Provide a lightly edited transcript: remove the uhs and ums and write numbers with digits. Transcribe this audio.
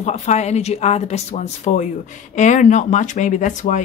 Fire energy are the best ones for you. Air, not much. Maybe that's why.